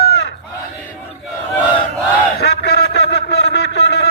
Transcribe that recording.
शेतकऱ्याच्या जखमेवर मीठ चोळणाऱ्या.